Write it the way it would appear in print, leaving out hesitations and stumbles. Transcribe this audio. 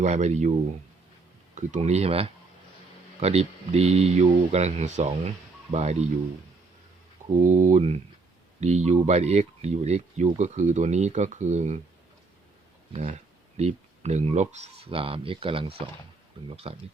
By du คือตรงนี้ใช่ไหมก็ diff du กำลังสอง by du คูณ du by dx du dx u ก็คือตัวนี้ก็คือนะ diff 1ลบ3 x กำลังสอง1ลบ3 x.